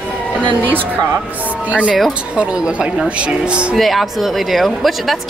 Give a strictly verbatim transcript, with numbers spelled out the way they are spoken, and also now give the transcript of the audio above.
And then these Crocs. These are new. Totally look like nurse shoes. They absolutely do. Which, that's